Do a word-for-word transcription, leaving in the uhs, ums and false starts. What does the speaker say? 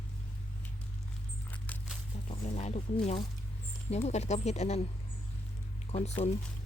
ตัดออกหลายๆลูกมันเหนียว เหนียวคือกันกับเห็ดอันนั้น คอนสน